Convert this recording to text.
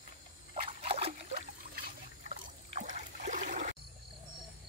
(no speech)